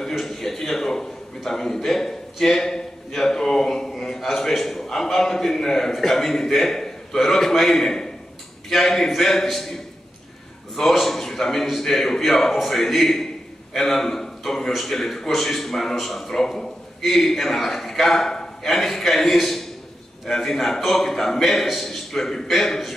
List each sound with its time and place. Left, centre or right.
0.2 s a sound: centre
8.6 s a man's voice: centre
10.8 s a man's voice: centre